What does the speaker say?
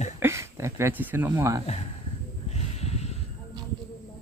Teh piaciseun mah moal.